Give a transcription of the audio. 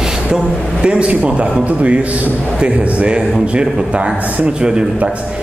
Então, temos que contar com tudo isso, ter reserva, um dinheiro para o táxi. Se não tiver dinheiro para o táxi,